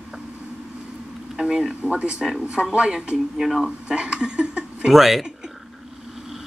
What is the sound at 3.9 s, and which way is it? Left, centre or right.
Speech, centre.